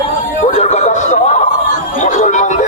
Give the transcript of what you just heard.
বুজুর্গ দোস্ত, মুসলমানদের।